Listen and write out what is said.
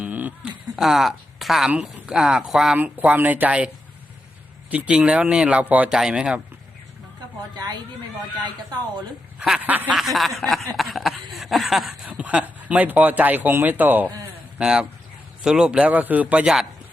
ถามความในใจ จริง ๆ แล้วนี่เราพอใจไหมครับ มันก็พอใจที่ไม่พอใจจะต่อหรือ ไม่พอใจคงไม่ต่อ เออ นะครับ สรุปแล้วก็คือประหยัด